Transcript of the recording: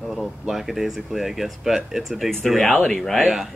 A little lackadaisically, I guess, but it's a big It's the deal. reality, right? Yeah.